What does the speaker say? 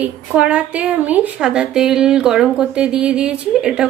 কড়াতে আমি সাদা তেল গরম করতে দিয়ে দিয়েছি। এটা।